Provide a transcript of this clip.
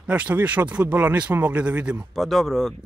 Nešto više od fudbala nismo mogli da vidimo. Pa dobro,